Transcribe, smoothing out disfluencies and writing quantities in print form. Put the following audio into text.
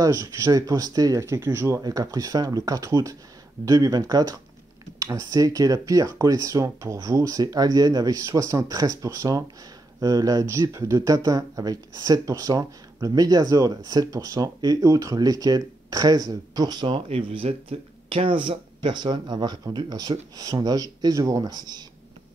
Que j'avais posté il y a quelques jours et qui a pris fin le 4 août 2024, c'est qui est la pire collection pour vous, c'est Alien avec 73%, la Jeep de Tintin avec 7%, le Megazord 7% et autres lesquels 13%, et vous êtes 15 personnes à avoir répondu à ce sondage et je vous remercie.